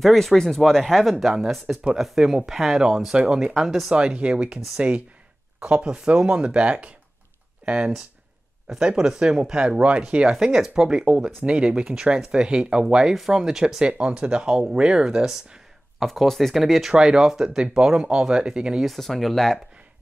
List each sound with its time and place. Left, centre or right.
0.0 s speech: centre
1.2 s speech: centre
3.9 s speech: right
10.3 s speech: centre
10.7 s speech: centre
16.1 s speech: centre
16.9 s speech: centre
18.8 s speech: centre